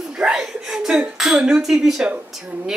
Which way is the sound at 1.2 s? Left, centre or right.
Centre.